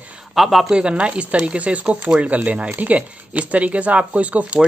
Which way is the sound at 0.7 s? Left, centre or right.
Centre.